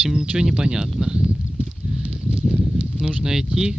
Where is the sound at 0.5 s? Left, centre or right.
Centre.